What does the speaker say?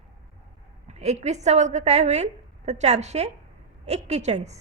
21चा वर्ग काय होईल? तर 441.